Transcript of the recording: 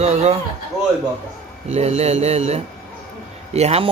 જો જો. ઓય બાપા. લે લે લે લે, એ હામો.